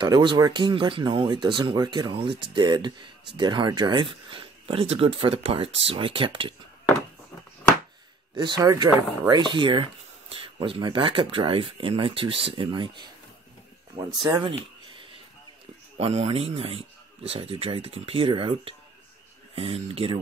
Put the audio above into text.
Thought it was working, but no, it doesn't work at all. It's dead. It's a dead hard drive, but it's good for the parts, so I kept it. This hard drive right here was my backup drive in my 170. One morning, I decided to drag the computer out and get it.